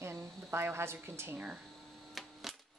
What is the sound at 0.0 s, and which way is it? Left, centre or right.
A woman's voice, right.